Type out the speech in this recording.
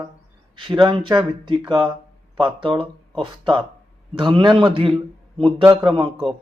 शिरांच्या भित्तिका पातळ असतात. धमन्यांमधील मुद्दा क्रमांक.